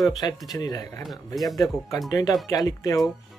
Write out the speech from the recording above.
Website पीछे नहीं रहेगा, है ना भैया। अब देखो कंटेंट आप क्या लिखते हो।